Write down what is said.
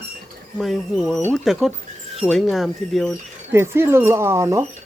ไม่หัวอู้แต่ก็สวยงามทีเดียวแต่ซี่เรื่องละออเนาะ